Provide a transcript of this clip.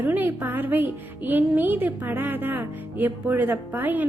கருணை பார்வை என் மீது படாதா? எப்பொழுதப்பா?